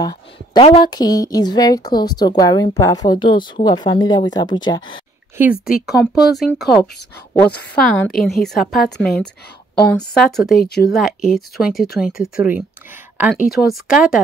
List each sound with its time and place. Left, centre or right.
0.0 s speech: centre
5.8 s a woman's voice: centre
10.6 s speech: left
10.9 s a woman's voice: centre